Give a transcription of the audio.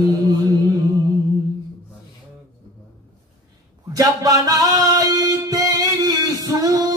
जब बनाई तेरी।